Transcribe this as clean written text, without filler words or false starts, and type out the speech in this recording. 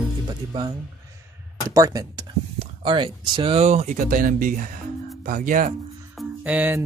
Iba't ibang department. Alright, so ikot tayo ng big bahagya. And